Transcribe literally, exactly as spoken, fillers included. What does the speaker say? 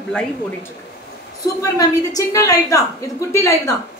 Live ஓடிட்டு இருக்கு. Super ma'am, இது சின்ன லைவ் தான், இது குட்டி லைவ் தான்.